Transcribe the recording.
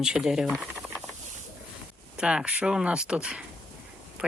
Інше дерево. Так, що у нас тут?